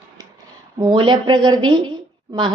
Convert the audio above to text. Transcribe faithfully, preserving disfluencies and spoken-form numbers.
മൂലപ്രകൃതി.